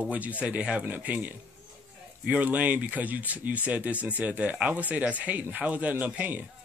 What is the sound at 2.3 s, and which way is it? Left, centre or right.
Speech, right.